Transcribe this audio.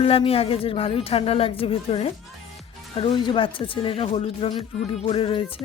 বললামই আগে যে ভালোই ঠান্ডা লাগছে ভেতরে। আর ওই যে বাচ্চা ছেলেটা হলুদ রঙের হুডি পরে রয়েছে।